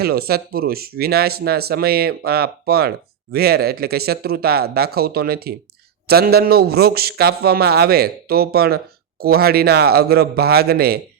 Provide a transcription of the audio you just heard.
સત્પુરુષ વિનાશના સમયમાં પણ વેર એટલે કે શત્રુતા દાખવતો નથી. ચંદનનું વૃક્ષ કાપવામાં આવે તો પણ કુહાડીના અગ્રભાગને